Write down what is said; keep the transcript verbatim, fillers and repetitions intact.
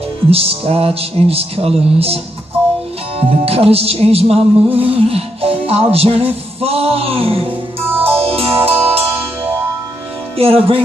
The sky changes colors, and the colors change my mood. I'll journey far, yet I bring.